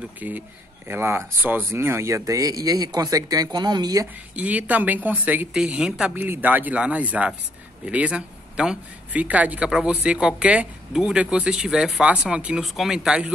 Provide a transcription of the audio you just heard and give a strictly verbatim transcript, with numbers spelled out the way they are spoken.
Do que ela sozinha ia ter, e aí consegue ter uma economia e também consegue ter rentabilidade lá nas aves, beleza? Então fica a dica pra você, qualquer dúvida que vocês tiver, façam aqui nos comentários do